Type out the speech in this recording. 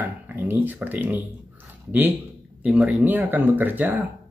Nah, ini seperti ini. Jadi timer ini akan bekerja.